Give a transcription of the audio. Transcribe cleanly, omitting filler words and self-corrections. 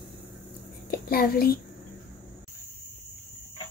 Isn't it lovely?